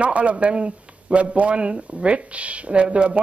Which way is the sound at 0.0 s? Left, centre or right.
Right.